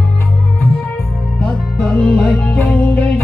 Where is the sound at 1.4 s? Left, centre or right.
Centre.